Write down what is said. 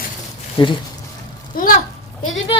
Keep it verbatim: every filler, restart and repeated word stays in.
ఇటు. ఇంకా ఇది.